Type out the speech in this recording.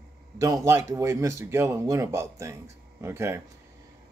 Don't like the way Mr. Gellin went about things, okay?